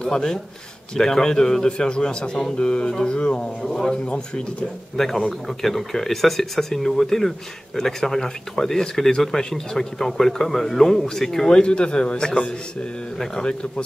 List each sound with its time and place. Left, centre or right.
0.0 s speech: centre
3.6 s speech: centre
3.9 s speech: left
4.9 s speech: centre; by 13.8 s left